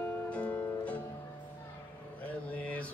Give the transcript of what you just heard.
And these